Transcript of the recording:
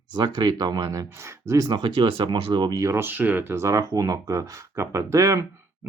Закрита в мене. Звісно, хотілося б, можливо, її розширити за рахунок КПД.